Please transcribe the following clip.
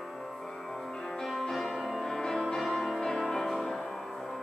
(no speech)